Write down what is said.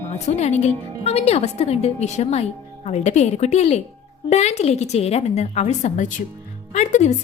മാസൂനാണെങ്കിൽ അവന്റെ അവസ്ഥ കണ്ട് വിഷമായി. അവളുടെ പേരക്കുട്ടിയല്ലേ. ബാൻഡിലേക്ക് ചേരാമെന്ന് അവൾ സമ്മതിച്ചു. അടുത്ത ദിവസം.